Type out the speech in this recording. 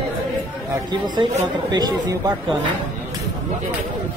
Aqui você encontra um peixezinho bacana, hein?